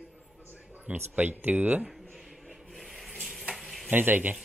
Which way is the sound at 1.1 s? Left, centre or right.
Right.